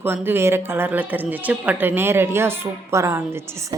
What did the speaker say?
வந்து வேறு கலரில் தெரிஞ்சிச்சு. பட் நேரடியாக சூப்பராக இருந்துச்சு.